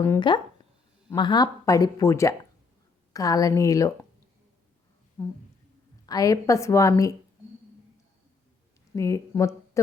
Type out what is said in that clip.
మహాపడిపూజ కాలనీలో అయ్యప్ప స్వామి మొత్తం.